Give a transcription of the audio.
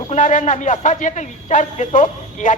झुकणाऱ्यांना मी असाच एक विचार देतो की या.